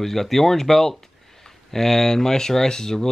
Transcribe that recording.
He's got the orange belt, and Meister Ice is a really